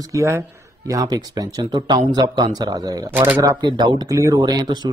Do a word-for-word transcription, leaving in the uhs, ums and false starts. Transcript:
किया है, यहाँ पे एक्सपेंशन, तो टाउन्स आपका आंसर आ जाएगा। और अगर आपके डाउट क्लियर हो रहे हैं तो।